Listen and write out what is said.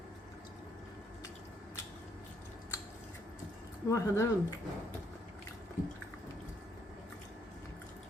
অসাধারণ।